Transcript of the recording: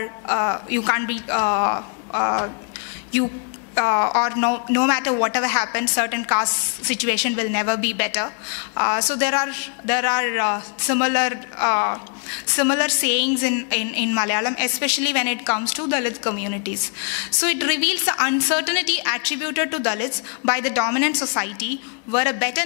You can't be, you or no matter whatever happens, certain caste situation will never be better. So there are similar sayings in Malayalam, especially when it comes to Dalit communities. So it reveals the uncertainty attributed to Dalits by the dominant society, where a better